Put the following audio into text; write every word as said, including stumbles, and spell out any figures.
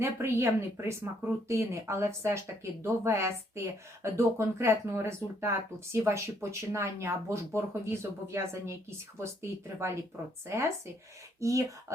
Неприємний присмак рутини, але все ж таки довести до конкретного результату всі ваші починання або ж боргові зобов'язання, якісь хвости і тривалі процеси. І